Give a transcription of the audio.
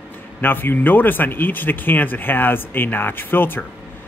Now, if you notice on each of the cans, it has a notch filter.